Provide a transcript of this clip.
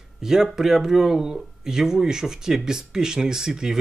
Я приобрел его еще в те беспечные и сытые